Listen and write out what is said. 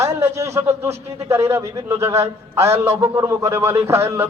আল্লাহ, যে সকল দুষ্কৃতিকারীরা বিভিন্ন জায়গায় আয়াল্লাহ অপকর্ম করে মালিক, আয়াল্লাহ।